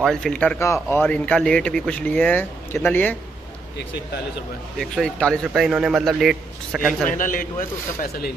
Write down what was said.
Oil filter का। और इनका लेट भी कुछ लिए हैं, कितना लिए? 141 रुपये। 141 रुपये इन्होंने मतलब लेट सेकंड महीना लेट हुआ है तो उसका पैसा ले।